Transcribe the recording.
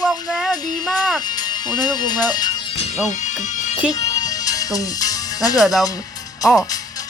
ลงแล้วดีมากผมได้ตกลงแล้ว เรา คลิก ตรงถ้าเกิดเราอ๋อ